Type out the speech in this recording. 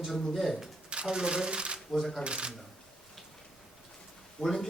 전북의 활로를 모색하겠습니다. 올림픽.